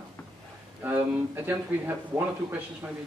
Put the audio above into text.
At the end we have one or two questions maybe.